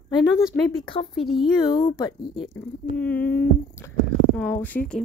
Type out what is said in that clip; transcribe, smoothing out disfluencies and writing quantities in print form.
I know this may be comfy to you, but oh, she gave